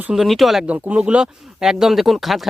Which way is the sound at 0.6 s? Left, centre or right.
Right.